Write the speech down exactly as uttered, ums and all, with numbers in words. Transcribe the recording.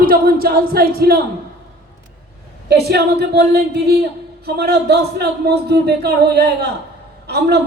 তখন চালসায় ছিলাম, এসে আমাকে বললেন, "দিদি, हमारा दस लाख मजदूर बेकार हो जाएगा।" আমরা।